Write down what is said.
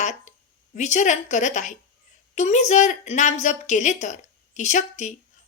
विचरण करत आहे. तुम्ही जर नामजप केले तर ती शक्ती.